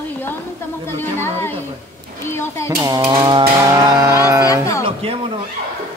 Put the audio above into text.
Y yo nunca hemos tenido nada y o sea, Desbloqueémonos.